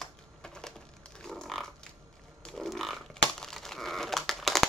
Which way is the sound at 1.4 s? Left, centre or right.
Centre.